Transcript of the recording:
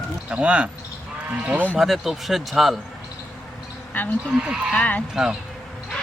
ঠাকুমা, গরম ভাতে তোপসের ঝাল। আমি কিন্তু খাই। খাও।